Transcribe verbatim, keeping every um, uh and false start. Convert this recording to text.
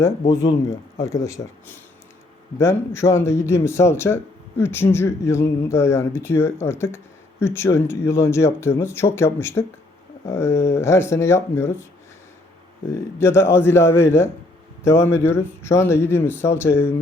Bozulmuyor arkadaşlar. Ben şu anda yediğimiz salça üçüncü yılında, yani bitiyor artık. üç yıl önce yaptığımız, çok yapmıştık. Her sene yapmıyoruz. Ya da az ilaveyle devam ediyoruz. Şu anda yediğimiz salça evimizde.